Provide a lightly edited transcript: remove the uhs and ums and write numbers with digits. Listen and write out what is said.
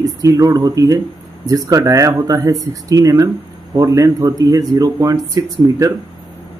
Steel road होती है जिसका डाया होता है 16 mm और लेंथ होती है 0.6 मीटर।